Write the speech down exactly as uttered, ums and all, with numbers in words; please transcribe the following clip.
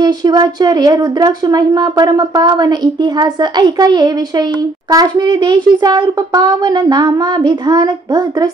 शिवाचार्य रुद्राक्ष महिमा परम पावन इतिहास ऐका ये विषयी. काश्मीरी देशीचा नृप पावन नामाभिधान भद्र.